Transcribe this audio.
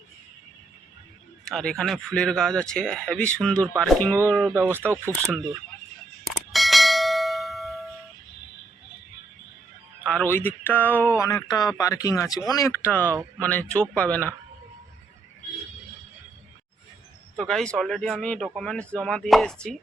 আর এখানে ফুলের গাছ আছে, হেভি সুন্দর, পার্কিংয়ের ব্যবস্থাও খুব সুন্দর। আর ওই দিকটাও অনেকটা পার্কিং আছে, অনেকটা, মানে চোখ পাবে না। তো গাইস, অলরেডি আমি ডকুমেন্টস জমা দিয়ে এসেছি।